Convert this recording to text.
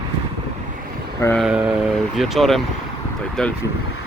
Wieczorem tutaj delfin.